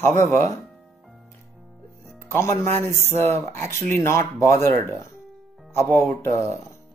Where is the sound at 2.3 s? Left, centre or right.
Left.